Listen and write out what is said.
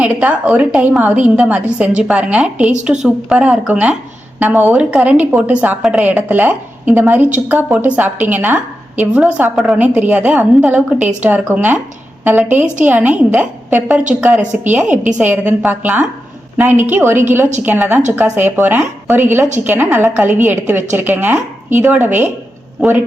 எடுத்தால் ஒரு டைம் ஆகுது இந்த மாதிரி செஞ்சு பாருங்கள், டேஸ்ட்டும் சூப்பராக இருக்குங்க. நம்ம ஒரு கரண்டி போட்டு சாப்பிட்ற இடத்துல இந்த மாதிரி சுக்கா போட்டு சாப்பிட்டீங்கன்னா எவ்வளோ சாப்பிட்றோன்னே தெரியாது, அந்த அளவுக்கு டேஸ்ட்டாக இருக்குங்க. நல்ல டேஸ்டியான இந்த பெப்பர் சுக்கா ரெசிபியை எப்படி செய்கிறதுன்னு பார்க்கலாம். நான் இன்னைக்கு 1 கிலோ சிக்கனில் தான் சுக்கா செய்ய போகிறேன். 1 கிலோ சிக்கனை நல்லா கழுவி எடுத்து வச்சுருக்கேங்க. இதோடவே ஒரு